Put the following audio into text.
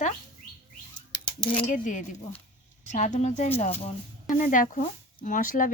ভেঙে দিয়ে দিব। স্বাদ অনুযায়ী লবণ। এখানে দেখো মশলা।